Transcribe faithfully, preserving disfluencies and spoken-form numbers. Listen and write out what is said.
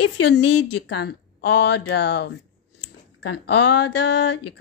If you need, you can order. You can order, you can.